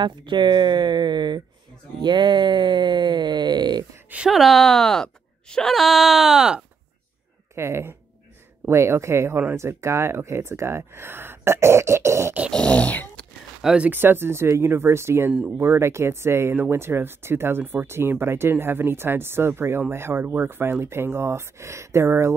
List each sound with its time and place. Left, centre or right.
0.4 s speech: right
4.3 s speech: centre
7.5 s speech: right
12.5 s dog: centre
13.6 s speech: centre
13.8 s speech: right